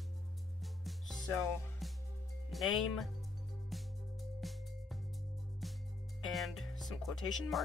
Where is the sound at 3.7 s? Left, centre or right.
Centre.